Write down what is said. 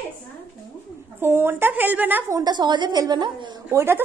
ফোনটা ফেলবে না, ফোনটা সহজে ফেলবে না, ওইটাতে।